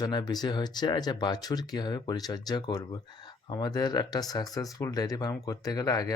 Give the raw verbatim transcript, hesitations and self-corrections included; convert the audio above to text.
বিষয় হচ্ছে যে বাছুর কীভাবে পরিচর্যা করব। আমাদের একটা successful dairy farm করতে গেলে আগে।